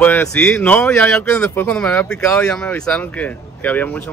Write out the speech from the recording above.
Pues sí, no, ya que después cuando me había picado ya me avisaron que había mucho.